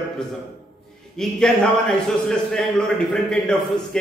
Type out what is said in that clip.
Prism. You can have an isosceles triangle or a different kind of